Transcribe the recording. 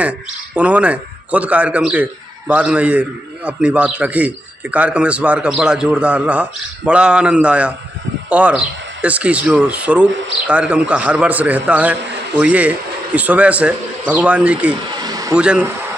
उन्होंने खुद कार्यक्रम के बाद में ये अपनी बात रखी कि कार्यक्रम इस बार का बड़ा ज़ोरदार रहा, बड़ा आनंद आया। और इसकी जो स्वरूप कार्यक्रम का हर वर्ष रहता है वो ये कि सुबह से भगवान जी की पूजन।